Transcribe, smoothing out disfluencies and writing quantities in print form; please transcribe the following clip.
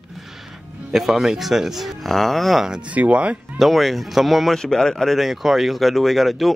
If I make sense. Ah, see why? Don't worry, some more money should be added on your car. You just gotta do what you gotta do.